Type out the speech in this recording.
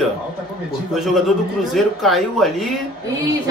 Porque o jogador do Cruzeiro caiu ali. Ih,